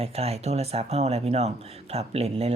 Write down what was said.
คล้ายๆโทรศัพท์เฮาแหละพี่น้องครับเล่นห